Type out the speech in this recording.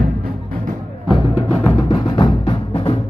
(no speech)